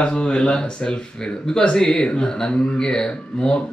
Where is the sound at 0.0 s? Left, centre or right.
Left.